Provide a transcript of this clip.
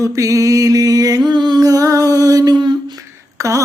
പീലിയെങ്ങാനും.